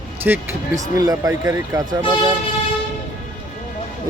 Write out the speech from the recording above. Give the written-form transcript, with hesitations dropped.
ঠিক বিসমিল্লাহ পাইকারি কাঁচা বাজার।